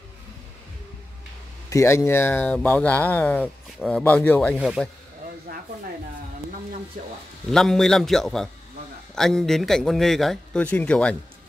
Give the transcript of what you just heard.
Thì anh báo giá bao nhiêu anh Hợp ơi? Giá con này là 55 triệu ạ. 55 triệu phải không? Vâng ạ. Anh đến cạnh con nghê cái, tôi xin kiểu ảnh.